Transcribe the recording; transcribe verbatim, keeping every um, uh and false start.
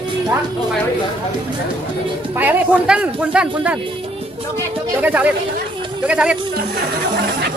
Pak Eli, punten, punten, punten. Joget salit. Joget salit.